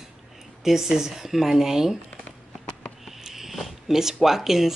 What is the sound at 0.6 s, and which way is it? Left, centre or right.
Speech, centre.